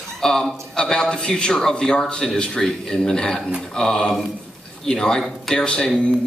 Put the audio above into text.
About the future of the arts industry in Manhattan. You know, I dare say